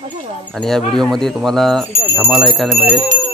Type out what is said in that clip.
आणि या व्हिडिओमध्ये तुम्हाला धमाल ऐकायला मिळेल.